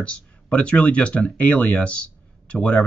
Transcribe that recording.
But it's really just an alias to whatever.